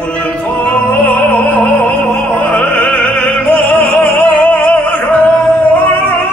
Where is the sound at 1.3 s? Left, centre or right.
Left.